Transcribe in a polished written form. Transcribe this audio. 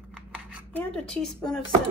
And a teaspoon of cinnamon.